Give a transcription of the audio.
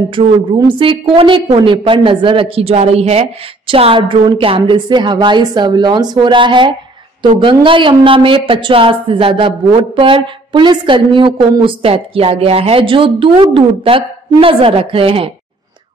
Control room से कोने कोने पर नजर रखी जा रही है। 4 ड्रोन कैमरे से हवाई सर्विलांस हो रहा है। तो गंगा यमुना में 50 से ज्यादा बोट पर पुलिस कर्मियों को मुस्तैद किया गया है, जो दूर दूर तक नजर रख रहे हैं।